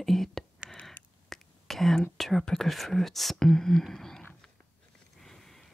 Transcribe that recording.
Eat canned tropical fruits. Mm.